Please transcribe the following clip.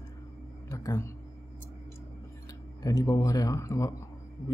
Belakang. Dan ni bawah dia, nampak?